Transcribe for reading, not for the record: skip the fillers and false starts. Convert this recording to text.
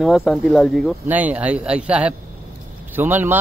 धन्यवाद शांतिलाल जी को। नहीं, ऐसा है सुमन माँ।